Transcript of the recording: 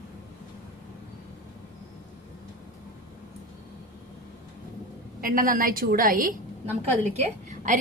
എണ്ണ നന്നായി ചൂടായി. നമുക്കതിലേക്ക്